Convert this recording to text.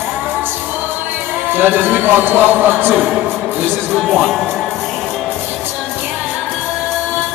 Judges, we call 12 from 2. This is group 1.